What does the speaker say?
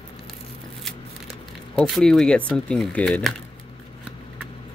Hopefully we get something good.